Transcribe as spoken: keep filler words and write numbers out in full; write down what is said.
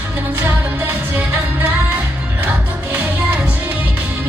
내 맘처럼 되지 않아. 어떻게 해야 하지?